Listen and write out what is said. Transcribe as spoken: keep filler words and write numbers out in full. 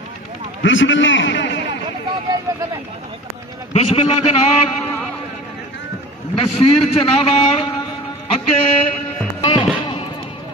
बिस्मिल्लाह बिस्मिल्लाह जनाब नसीर चनावाल अगे।